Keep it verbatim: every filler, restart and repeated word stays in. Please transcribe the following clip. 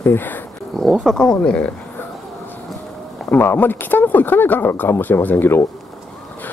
えー、大阪はね、まああんまり北の方行かないからかもしれませんけど。